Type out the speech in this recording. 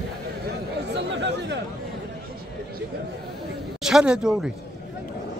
شحال هادو وليد؟